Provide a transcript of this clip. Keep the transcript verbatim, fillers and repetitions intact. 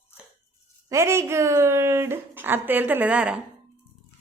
Very good. అత్త వెళ్తలేదారా?